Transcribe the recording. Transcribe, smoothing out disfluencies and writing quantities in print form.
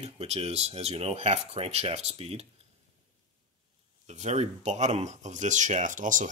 which is, as you know, half crankshaft speed. The very bottom of this shaft also